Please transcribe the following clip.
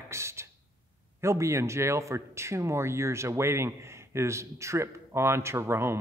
He'll be in jail for 2 more years awaiting his trip on to Rome.